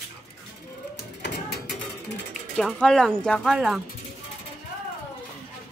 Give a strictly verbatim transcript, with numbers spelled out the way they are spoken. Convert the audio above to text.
Diyan ka lang, diyan ka lang.